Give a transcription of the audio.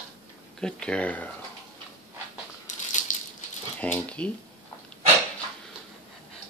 Good girl. Hanky.